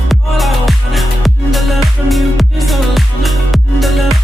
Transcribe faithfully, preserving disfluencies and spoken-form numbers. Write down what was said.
All I want, and I love from you, been so long, and I love.